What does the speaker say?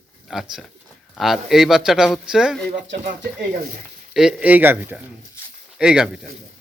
আচ্ছা, আর এই বাচ্চাটা হচ্ছে? এই বাচ্চাটা হচ্ছে এই গাভীটা। এই গাভীটা, এই গাভীটা।